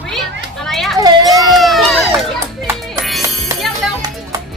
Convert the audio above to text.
อะไรอะ เยี่ยมเร็ว